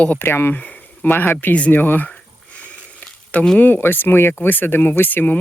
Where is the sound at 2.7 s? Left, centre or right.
Left.